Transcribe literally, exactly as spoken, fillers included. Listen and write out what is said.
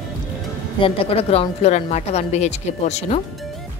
ఇదంతా కూడా ground floor అనమాట, one BHK portion.